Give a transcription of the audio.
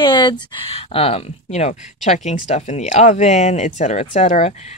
Kids, you know, checking stuff in the oven, etc., etc.